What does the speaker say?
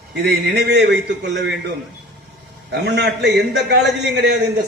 இதை நினைவிலே வைத்துக் கொள்ள வேண்டும். தமிழ்நாட்டில் எந்த காலேஜிலையும் கிடையாது இந்த.